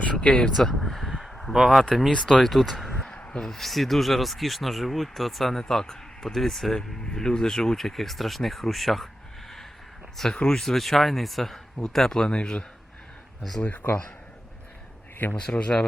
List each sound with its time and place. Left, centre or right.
0.0 s speech: left
0.5 s a sound: centre
1.8 s speech: centre
3.1 s speech: centre
10.3 s speech: left
10.6 s speech: centre; by 12.6 s left
13.8 s speech: left
15.4 s speech: left